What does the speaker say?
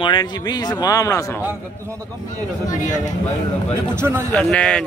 آنے جی، می اس عوام نا سناؤ۔ نہیں۔